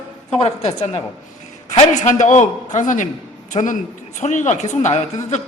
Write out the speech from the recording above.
손가락 끝에서 짠다고. 가위를 자는데 강사님 저는 소리가 계속 나요. 뜨드득.